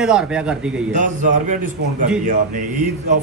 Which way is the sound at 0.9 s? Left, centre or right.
Right.